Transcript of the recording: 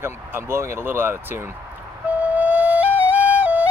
I'm blowing it a little out of tune.